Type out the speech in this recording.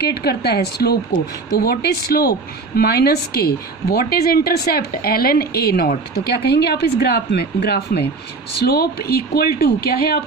करता है स्लोप को। तो what is slope? Minus k। What is intercept? Ln a naught। तो क्या कहेंगे आप इस ग्राफ में slope equal to क्या है?